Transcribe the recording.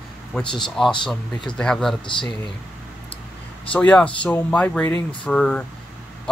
which is awesome because they have that at the CE. So yeah, so my rating for